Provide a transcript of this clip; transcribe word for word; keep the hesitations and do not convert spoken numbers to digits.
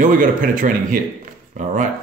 Now we got a penetrating hit. All right.